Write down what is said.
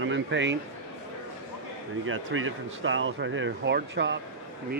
Them in paint. And you got three different styles right here: hard chop, medium.